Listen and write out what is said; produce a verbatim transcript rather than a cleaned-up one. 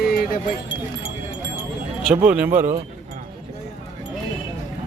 డెబ్బై. చెప్పు నెంబరు.